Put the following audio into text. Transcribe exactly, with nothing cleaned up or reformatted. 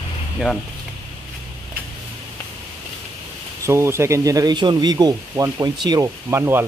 Yan. So second generation Wigo one point zero manual.